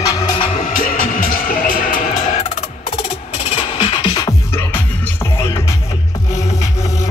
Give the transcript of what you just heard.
That beat is fire. That beat is fire.